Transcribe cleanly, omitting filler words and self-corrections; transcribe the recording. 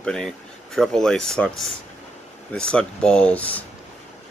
AAA sucks. They suck balls.